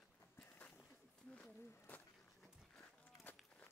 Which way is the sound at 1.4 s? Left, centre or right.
Left.